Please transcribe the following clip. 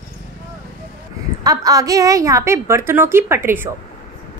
अब आगे है यहाँ पे बर्तनों की पटरी शॉप।